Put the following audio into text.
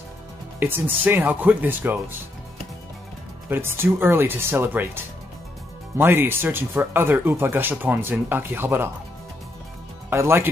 It's insane how quick this goes. But it's too early to celebrate. Mighty is searching for other Upa Gashapons in Akihabara. I'd like